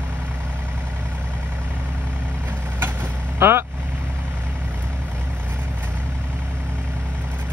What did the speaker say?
Ah.